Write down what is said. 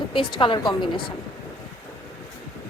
Paste colour combination.